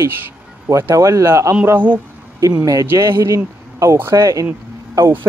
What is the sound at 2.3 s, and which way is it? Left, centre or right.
Speech, right.